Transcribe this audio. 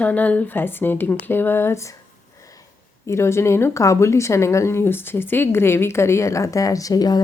Channel fascinating flavours. ఈరోజు నేను కాబూలీ శనగలను యూస్ చేసి గ్రేవీ కర్రీ ఎలా తయారు చేయాలో.